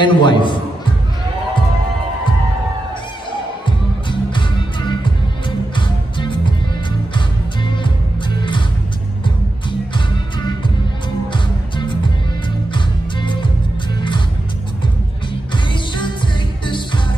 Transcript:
And wife.